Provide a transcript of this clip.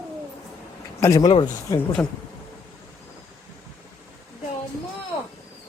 বালিশে বলে উঠান।